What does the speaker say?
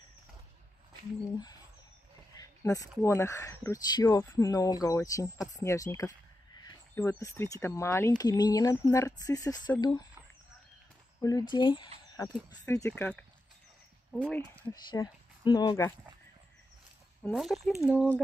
На склонах ручьев много очень подснежников. И вот, посмотрите, там маленькие мини-нарциссы в саду у людей. А тут посмотрите как. Ой, вообще много. Много-премного.